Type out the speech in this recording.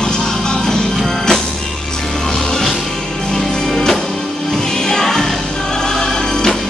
Time by faith.